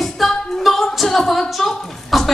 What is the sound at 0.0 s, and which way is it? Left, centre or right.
Music, centre.